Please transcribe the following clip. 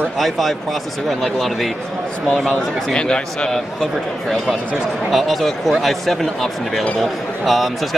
i5 processor, unlike a lot of the smaller models that we've seen with i7. Clover Trail processors. Also a Core i7 option available. So it's got